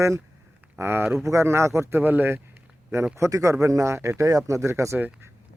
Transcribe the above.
আর উপকার না করতে পারলে যেন ক্ষতি করবেন না, এটাই আপনাদের কাছে।